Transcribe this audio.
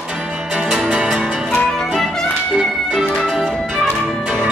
(no speech)